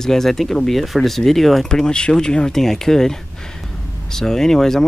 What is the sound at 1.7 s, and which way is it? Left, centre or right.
Speech, centre.